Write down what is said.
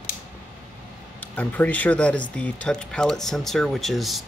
I'm pretty sure that is the touch palette sensor, which is